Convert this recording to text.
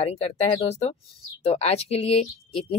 करता है दोस्तों। तो आज के लिए इतनी।